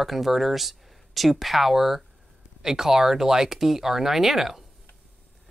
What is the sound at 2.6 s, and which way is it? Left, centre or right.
Speech, centre.